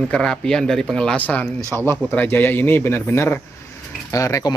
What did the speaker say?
Kerapian dari pengelasan, insya Allah Putrajaya ini benar-benar rekomendasi.